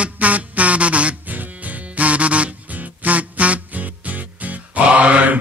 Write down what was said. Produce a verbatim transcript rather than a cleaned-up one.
I'm